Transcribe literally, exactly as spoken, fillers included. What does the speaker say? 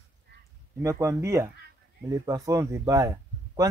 Nimekwambia mliperform vibaya.